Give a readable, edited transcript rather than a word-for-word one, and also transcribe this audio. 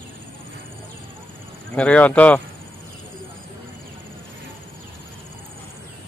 Merianto.